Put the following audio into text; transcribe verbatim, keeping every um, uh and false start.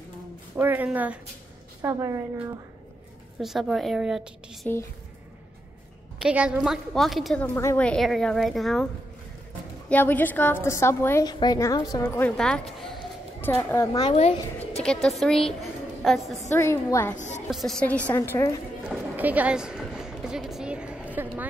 We're in the subway right now. The subway area, T T C. Okay, guys, we're walking to the My Way area right now. Yeah, we just got off the subway right now, so we're going back to uh, My Way to get the three, uh, the three west. It's the city center. Okay, guys, as you can see, my.